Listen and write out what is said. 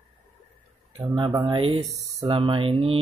Karena Bang Ais selama ini